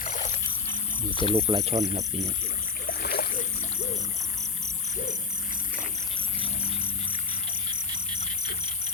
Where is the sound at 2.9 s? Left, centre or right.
Left.